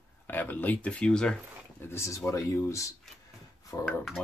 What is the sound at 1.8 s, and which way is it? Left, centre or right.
Speech, left.